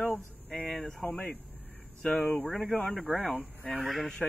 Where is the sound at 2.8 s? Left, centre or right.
Centre.